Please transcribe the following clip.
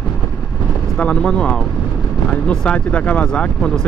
Está lá no manual. Aí no site da Kawasaki, quando você